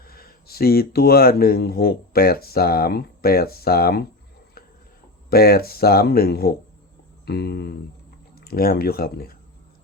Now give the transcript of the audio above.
สี่ตัว 1683 83 8316งามอยู่ครับนี่